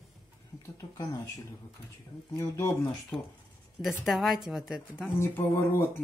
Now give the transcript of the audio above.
Это только начали выкачивать. Вот неудобно, что доставать вот это, да? Неповоротно.